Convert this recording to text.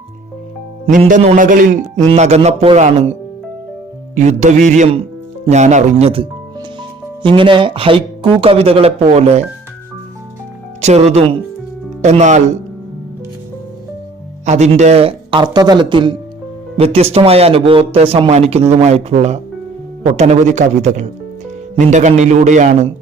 നിന്റെ നുണകളിൽ നിന്നകന്നപ്പോഴാണ് യുദ്ധവീര്യം ഞാൻ അറിഞ്ഞത്. ഇങ്ങനെ ഹൈക്കു കവിതകളെപ്പോലെ ചെറുതും എന്നാൽ അതിന്റെ അർത്ഥതലത്തിൽ വ്യത്യസ്തമായ അനുഭവത്തെ സമ്മാനിക്കുന്നതുമായിട്ടുള്ള ഒട്ടനവധി കവിതകൾ നിന്റെ കണ്ണിലൂടെയാണ്.